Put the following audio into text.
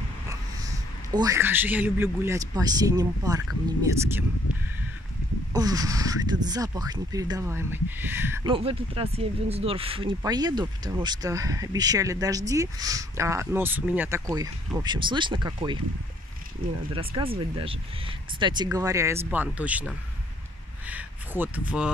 Ой, как же я люблю гулять по осенним паркам немецким. Уф, этот запах непередаваемый. Но в этот раз я в Вюнсдорф не поеду, потому что обещали дожди. А нос у меня такой, в общем, слышно какой. Не надо рассказывать даже. Кстати говоря, S-Bahn точно. Вход в